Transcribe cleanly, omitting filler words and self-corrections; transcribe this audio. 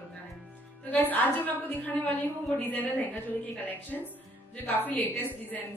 होता है। तो गाइस आज जो मैं आपको दिखाने वाली हूँ वो डिजाइनर लहंगा चोली के कलेक्शंस जो काफी लेटेस्ट डिजाइन।